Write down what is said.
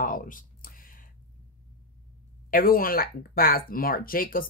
Everyone buys Marc Jacobs.